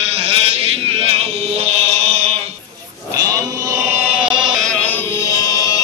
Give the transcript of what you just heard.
İllallah. Allah.